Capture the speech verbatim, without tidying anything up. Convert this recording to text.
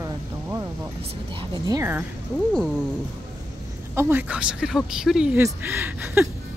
Adorable. Let's see what they have in here. Ooh. Oh my gosh, look at how cute he is.